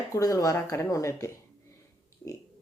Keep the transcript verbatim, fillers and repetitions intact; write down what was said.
கூடுதல் வாராக்கடன் ஒன்று இருக்குது.